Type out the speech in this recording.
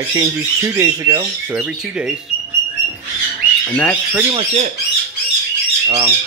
I changed these 2 days ago, so every 2 days. And that's pretty much it.